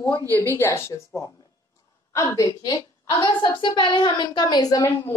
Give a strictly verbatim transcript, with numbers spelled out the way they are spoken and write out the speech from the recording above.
ये भी gaseous form में। अब देखिए, अगर सबसे पहले हम इनका मेजरमेंट।